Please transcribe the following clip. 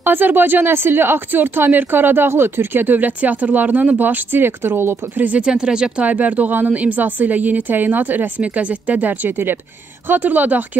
Azərbaycan əsilli aktyor Tamer Karadağlı Türkiyə Dövlət Teatrlarının baş direktoru olub. Prezident Rəcəb Tayyib Ərdoğanın imzası ilə yeni təyinat rəsmi qəzetdə dərc edilib. Xatırladaq ki,